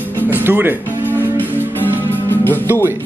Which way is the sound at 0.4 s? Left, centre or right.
Right.